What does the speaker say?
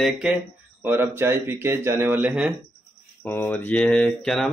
देख के और अब चाय पी के जाने वाले हैं। और ये है क्या नाम?